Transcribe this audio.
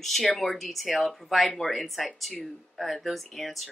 Share more detail, provide more insight to those answers.